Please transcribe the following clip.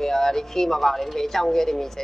Thì khi mà vào đến phía trong kia thì mình sẽ.